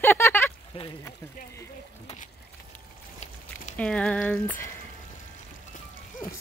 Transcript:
And